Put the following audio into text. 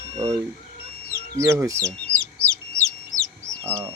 ওই ইয়ে হয়েছে।